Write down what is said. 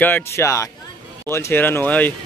Cut shot, ball 6 run हुए।